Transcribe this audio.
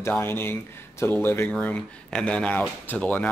Dining to the living room and then out to the lanai.